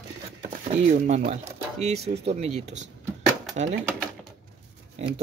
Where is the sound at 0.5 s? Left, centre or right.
Right.